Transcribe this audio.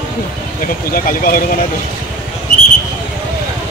এখন পূজা কালিৰ পৰা হৈ থকা নাইতো।